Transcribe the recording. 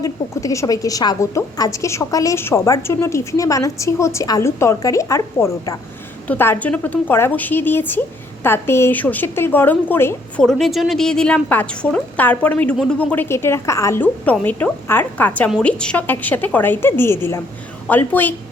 পক্ষ থেকে সবাইকে স্বাগত। আজকে সকালে সবার জন্য টিফিনে বানাচ্ছি হচ্ছে আলুর তরকারি আর পরোটা। তো তার জন্য প্রথম কড়া বসিয়ে দিয়েছি, তাতে সর্ষের তেল গরম করে ফোড়নের জন্য দিয়ে দিলাম 5 ফোড়ন। তারপর আমি ডুমো ডুমো করে কেটে রাখা আলু, টমেটো আর কাঁচামরিচ সব একসাথে কড়াইতে দিয়ে দিলাম। অল্প।